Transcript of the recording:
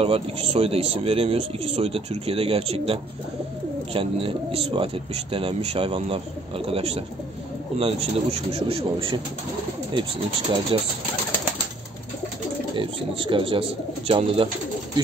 Var. İki soyda isim veremiyoruz. İki soy da Türkiye'de gerçekten kendini ispat etmiş, denenmiş hayvanlar arkadaşlar. Bunların içinde uçmuşu, uçmamışı hepsini çıkaracağız. Hepsini çıkaracağız. Canlıda.